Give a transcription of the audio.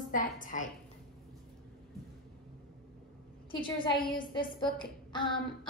That type. Teachers, I use this book a